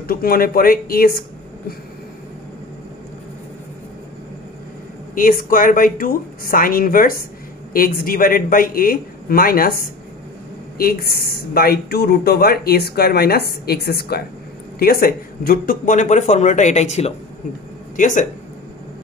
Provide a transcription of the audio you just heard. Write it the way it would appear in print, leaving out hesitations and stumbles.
টুক মনে পড়ে, a square by two sine inverse x divided by a minus x by two root over a square minus x square, ঠিক আছে? যতটুক মনে পড়ে ফর্মুলাটা এটাই ছিল, ঠিক আছে?